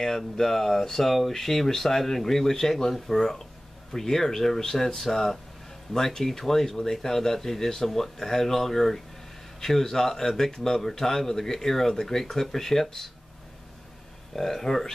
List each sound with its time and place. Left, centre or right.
0.0 s a man's voice: centre
14.3 s a man's voice: centre